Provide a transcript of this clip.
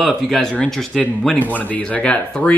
If you guys are interested in winning one of these, I got 3